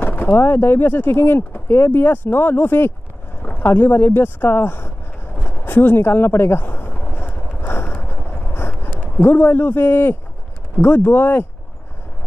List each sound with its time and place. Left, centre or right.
0.0 s speech: left
5.4 s vehicle: left
8.5 s a sound: left
9.2 s speech: left